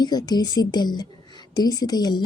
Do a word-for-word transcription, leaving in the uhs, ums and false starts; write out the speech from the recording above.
ಈಗ ತಿಳಿಸಿದ್ದೆಲ್ಲ ತಿಳಿಸಿದ ಎಲ್ಲ.